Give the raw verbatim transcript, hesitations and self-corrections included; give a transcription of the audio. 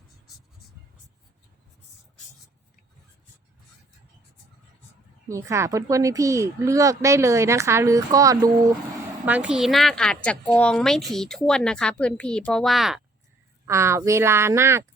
นี่ค่ะ เพื่อนๆพี่ๆเลือกได้เลยนะคะ หรือก็ดูบางทีนาคอาจจะกองไม่ถี่ถ้วนนะคะ เพื่อนพี่เพราะว่า อ่าเวลานาค